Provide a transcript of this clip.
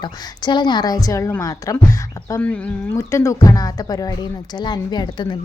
ചില ഞായറാഴ്ചകളിൽ മാത്രം. അപ്പം മുറ്റം തൂക്കാണ് ആദ്യത്തെ പരിപാടി എന്ന് വെച്ചാൽ അൻവി അടുത്ത്.